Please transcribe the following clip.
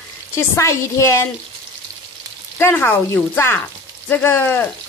去晒一天，更好油炸。这个。